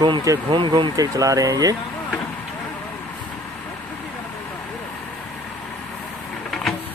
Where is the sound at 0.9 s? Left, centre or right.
Right.